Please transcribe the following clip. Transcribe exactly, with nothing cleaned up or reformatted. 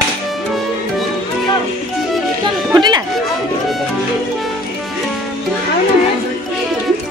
ଫୁଟିଲା।